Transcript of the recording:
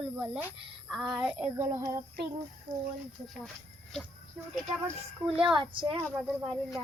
বলে। আর এগুলো হলো পিঙ্ক ফুল, যেটা কিউট। এটা আমার স্কুলেও আছে, আমাদের বাড়ির।